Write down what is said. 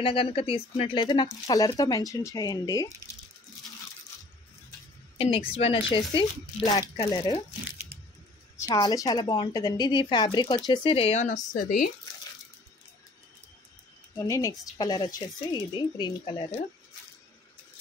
కనుక తీసుకున్నట్లయితే నాకు కలర్తో మెన్షన్ చేయండి. And next one వచ్చేసి బ్లాక్ కలర్, చాలా చాలా బాగుంటుందండి. ఇది ఫ్యాబ్రిక్ వచ్చేసి రేయాన్ వస్తుంది. Only next colour వచ్చేసి ఇది గ్రీన్ కలర్.